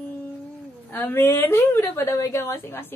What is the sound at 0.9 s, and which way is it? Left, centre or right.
A woman's voice, left.